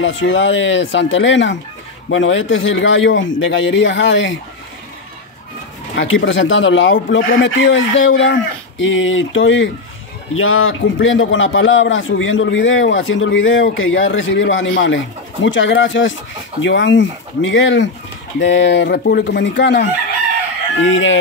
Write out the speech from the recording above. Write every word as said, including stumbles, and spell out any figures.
La ciudad de Santa Elena. Bueno, este es el gallo de Gallería Jade. Aquí presentando lo, lo prometido es deuda y estoy ya cumpliendo con la palabra, subiendo el video, haciendo el video que ya recibí los animales. Muchas gracias, Joan Miguel de República Dominicana y de